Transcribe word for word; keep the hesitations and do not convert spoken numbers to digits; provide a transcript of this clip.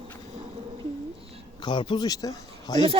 Karpuz işte. Hayır. Mesela.